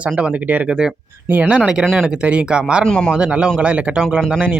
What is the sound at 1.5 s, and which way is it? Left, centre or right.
Speech, centre.